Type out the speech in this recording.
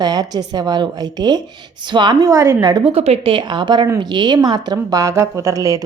తయారు చేసేవారు. అయితే స్వామివారి నడుముకు పెట్టే ఆభరణం ఏ మాత్రం బాగా కుదరలేదు.